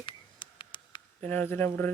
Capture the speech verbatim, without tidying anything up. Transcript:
പിന്നെ അതുപോലെ തന്നെ ഇവിടെ.